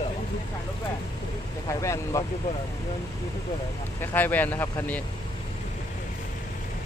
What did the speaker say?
คล้ายๆแวนบ่ คล้ายๆแวนนะครับคันนี้